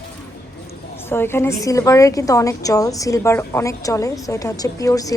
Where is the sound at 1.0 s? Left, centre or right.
Centre.